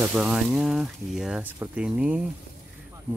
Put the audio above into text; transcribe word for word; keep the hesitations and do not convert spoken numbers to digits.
Cabangannya ya seperti ini.